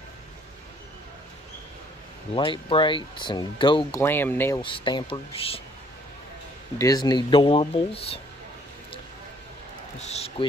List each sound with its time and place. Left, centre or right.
2.3 s speech: centre
6.8 s speech: centre
9.9 s speech: left